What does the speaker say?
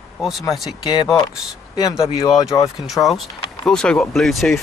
Automatic gearbox, BMW iDrive controls. You've also got Bluetooth.